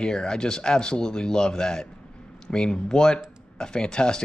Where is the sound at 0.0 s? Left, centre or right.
Centre.